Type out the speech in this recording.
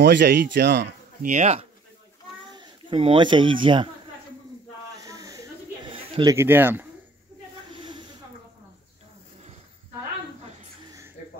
Frumos aici, yeah. Frumos aici. Look at them.